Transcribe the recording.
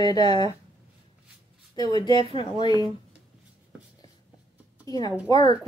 That would definitely, you know, work.